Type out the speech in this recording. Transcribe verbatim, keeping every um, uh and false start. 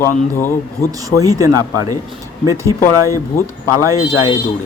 গন্ধ ভূত সহিতে না পারে, মেথি পড়ায়ে ভূত পালায়ে যায় দৌড়ে।